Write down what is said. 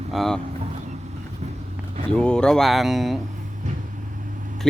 อยู่ระหว่าง